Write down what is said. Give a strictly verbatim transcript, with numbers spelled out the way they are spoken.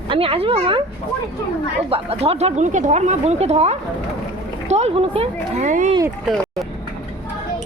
আমি আসবো মা? ও বাবা, ধর ধর বুনুকে ধর মা, বুনুকে ধর, তোল বুনুকে। হ্যাঁ তো।